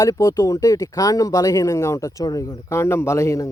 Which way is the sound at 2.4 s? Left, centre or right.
Left.